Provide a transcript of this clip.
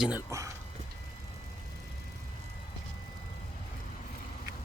Original.